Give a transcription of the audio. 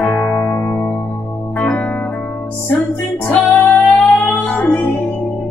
Something told me.